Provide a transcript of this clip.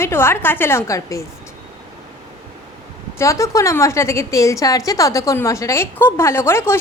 Tomato আর কাঁচা লঙ্কার paste. যতক্ষণ না মশলা থেকে তেল ছাড়ছে ততক্ষণ মশলাটাকে খুব ভালো করে।